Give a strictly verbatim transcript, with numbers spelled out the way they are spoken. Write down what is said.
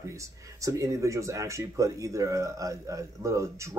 Some individuals actually put either a, a, a little